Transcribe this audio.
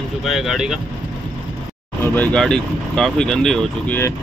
चुका है गाड़ी का, और भाई गाड़ी काफ़ी गंदी हो चुकी है।